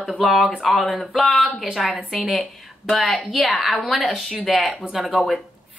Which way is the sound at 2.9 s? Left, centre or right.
Left.